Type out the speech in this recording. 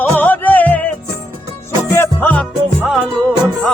সুখে থাকো, ভালো।